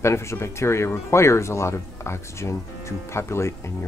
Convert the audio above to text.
Beneficial bacteria requires a lot of oxygen to populate in your